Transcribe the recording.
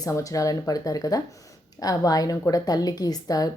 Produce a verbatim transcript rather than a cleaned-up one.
సంవత్సరాలని పడతారు కదా, ఆ వాయనం కూడా తల్లికి ఇస్తారు.